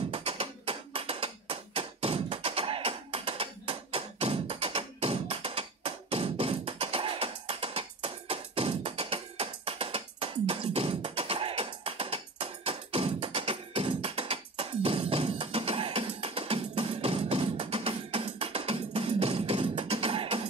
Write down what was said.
(no speech)